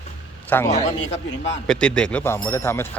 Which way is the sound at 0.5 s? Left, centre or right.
Centre.